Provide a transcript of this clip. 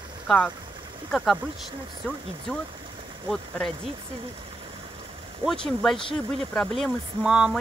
Как? И, как обычно, все идет от родителей. Очень большие были проблемы с мамой.